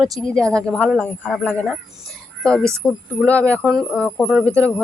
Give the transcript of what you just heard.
চিনি দেওয়া থাকে, ভালো লাগে, খারাপ লাগে না। তো বিস্কুটগুলো আমি এখন কৌটোর ভিতরে।